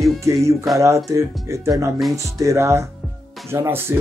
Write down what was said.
O QI, o caráter, eternamente terá, já nasceu.